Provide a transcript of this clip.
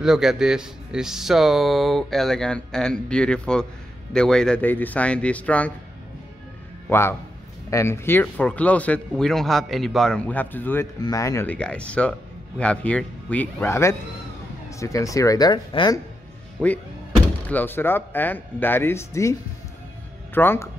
Look at this, it's so elegant and beautiful the way that they designed this trunk. Wow. And here for close it, we don't have any button. We have to do it manually, guys. So we have here, we grab it, as you can see right there, and we close it up, and that is the trunk.